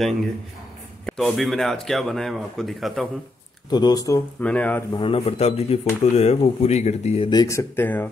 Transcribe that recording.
जाएंगे। तो अभी मैंने आज क्या बनाया मैं आपको दिखाता हूँ। तो दोस्तों मैंने आज महाराणा प्रताप जी की फ़ोटो जो है वो पूरी कर दी है, देख सकते हैं आप।